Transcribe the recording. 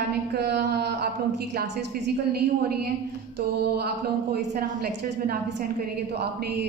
आप लोगों की क्लासेस फ़िज़िकल नहीं हो रही हैं, तो आप लोगों को इस तरह हम लेक्चर्स बना के सेंड करेंगे, तो आपने ये।